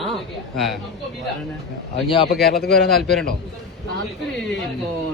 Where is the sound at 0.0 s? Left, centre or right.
Centre.